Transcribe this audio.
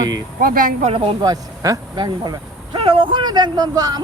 Bank বলে বন্ধ আছে। হ্যাঁ? ব্যাংক বলে, তাহলে ওখানে ব্যাংক বন্ধ।